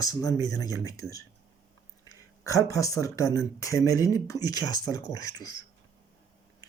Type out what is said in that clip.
Meydana gelmektedir. Kalp hastalıklarının temelini bu iki hastalık oluşturur.